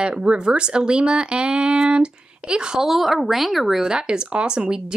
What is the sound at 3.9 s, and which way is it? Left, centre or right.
Speech, centre.